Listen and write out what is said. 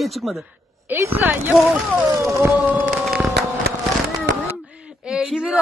Çıkmadı. Ecren yap. 2-1.